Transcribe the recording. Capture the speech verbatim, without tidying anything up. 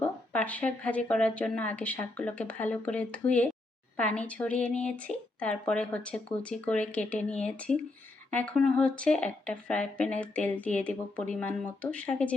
পাট শাক ভাজি করার জন্য আগে শাকগুলোকে ভালো করে ধুয়ে পানি ঝরিয়ে নিয়েছি, তারপরে হচ্ছে কুচি করে কেটে নিয়েছি। এখন হচ্ছে একটা ফ্রাই প্যানে তেল দিয়ে দিব পরিমাণ মতো। শাকে যে